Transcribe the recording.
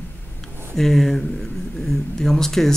Digamos que